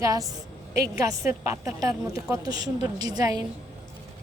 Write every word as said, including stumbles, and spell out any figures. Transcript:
গাছ, এই গাছের পাতাটার মধ্যে কত সুন্দর ডিজাইন।